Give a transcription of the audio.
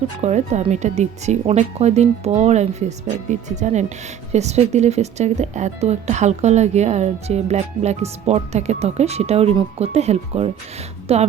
করে, তো আমি এটা দিচ্ছি। অনেক কয়দিন পর আমি ফেস প্যাক দিচ্ছি, জানেন। ফেস প্যাক দিলে ফেসটাকে এত একটা হালকা লাগে, আর যে black black spot থাকে ত্বকে সেটাও রিমুভ করতে হেল্প করে। তো আমি।